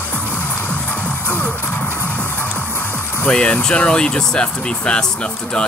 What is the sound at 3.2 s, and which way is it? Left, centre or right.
Speech, centre.